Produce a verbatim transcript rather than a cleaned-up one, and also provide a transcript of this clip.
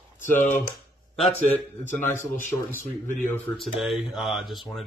So that's it. It's a nice little short and sweet video for today. I uh, just wanted